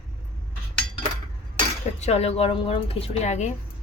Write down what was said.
তো চলো গরম গরম খিচুড়ি আগে।